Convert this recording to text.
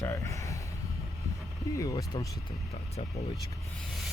І ось там ще ця поличка.